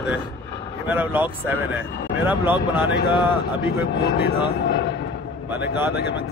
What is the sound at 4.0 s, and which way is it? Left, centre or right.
Speech, left.